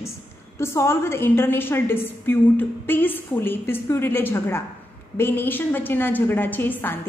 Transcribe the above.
To solve the international dispute peacefully. Dispute એટલે ઝઘડા. બે નેશન વચ્ચેના ઝઘડા છે શાંતિ.